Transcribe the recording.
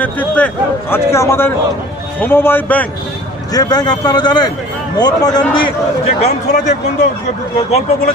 নেতৃত্বে আজকে আমাদের সমবায় ব্যাংক, যে ব্যাংক আপনারা জানেন মহাত্মা গান্ধী যে গ্রাম স্বরাজের গল্প বলে।